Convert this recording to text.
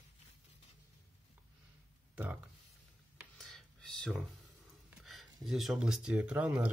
Так, все. Здесь области экрана.